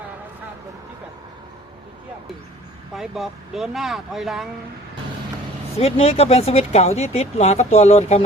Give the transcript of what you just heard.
เราชาร์จบนที่แบต ลิเธียม ไฟบอกเดินหน้าถอยหลัง สวิตช์นี้ก็เป็นสวิตช์เก่าที่ติดมากับตัวรถครับ